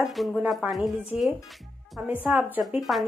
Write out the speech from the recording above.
गुनगुना पानी लीजिए। हमेशा आप जब भी पानी